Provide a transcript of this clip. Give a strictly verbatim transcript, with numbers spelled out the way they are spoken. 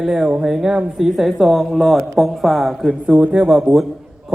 แล้วให้งามสีใสซองหลอดปองฝ่าขึ้นสู่เทวบุตร